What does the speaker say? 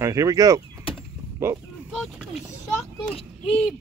All right, here we go. Whoa. Go to the soccer team.